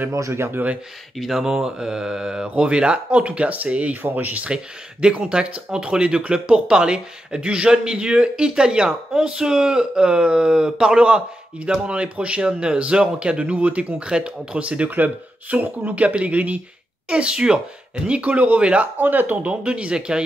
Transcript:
Je garderai évidemment Rovella. En tout cas, il faut enregistrer des contacts entre les deux clubs pour parler du jeune milieu italien. On se parlera évidemment dans les prochaines heures en cas de nouveautés concrètes entre ces deux clubs sur Luca Pellegrini et sur Nicolo Rovella. En attendant, Denis Zakaria.